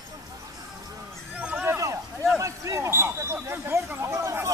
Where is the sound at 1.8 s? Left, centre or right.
Right.